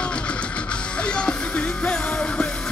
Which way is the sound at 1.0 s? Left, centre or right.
Centre.